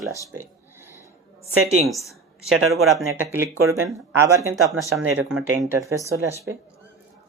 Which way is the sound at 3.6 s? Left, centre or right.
Right.